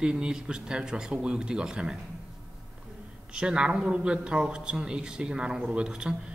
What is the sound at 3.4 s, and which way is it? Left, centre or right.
Speech, centre.